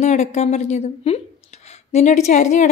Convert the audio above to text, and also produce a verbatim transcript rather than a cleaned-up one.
കിടക്കാൻ പറഞ്ഞതും. നിന്നോട് ചരിഞ്ഞ്.